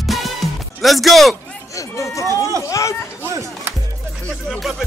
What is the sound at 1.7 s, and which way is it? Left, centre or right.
Speech, left.